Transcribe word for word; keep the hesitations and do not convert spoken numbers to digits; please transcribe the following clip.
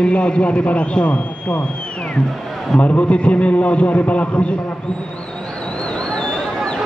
لاجورد بدخشان، مربوط تیم لاجورد بدخشان.